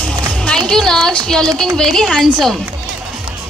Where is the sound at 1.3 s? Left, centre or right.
Centre.